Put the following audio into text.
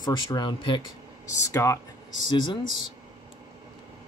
First round pick Scott Sissons.